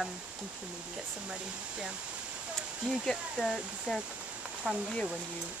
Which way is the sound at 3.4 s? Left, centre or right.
Centre.